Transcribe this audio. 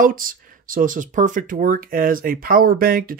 So this is perfect to work as a power bank to